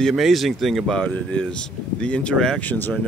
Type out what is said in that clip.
The amazing thing about it is the interactions are